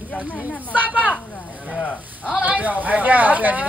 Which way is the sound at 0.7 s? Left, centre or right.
Right.